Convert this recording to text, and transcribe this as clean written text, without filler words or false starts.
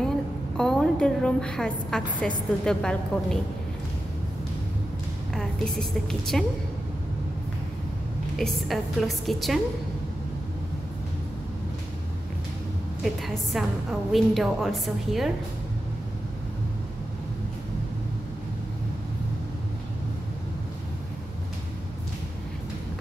And all the room has access to the balcony. This is the kitchen. It's a closed kitchen. It has some window also here.